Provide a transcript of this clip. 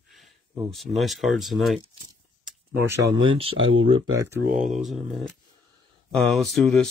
Oh, some nice cards tonight. Marshawn Lynch. I will rip back through all those in a minute. Let's do this.